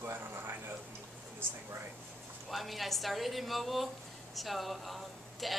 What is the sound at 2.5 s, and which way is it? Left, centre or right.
Speech, centre.